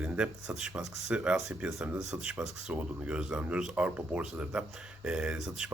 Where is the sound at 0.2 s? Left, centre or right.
Centre.